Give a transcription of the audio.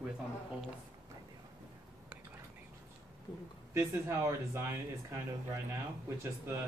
With on the poles. This is how our design is kind of right now, with just the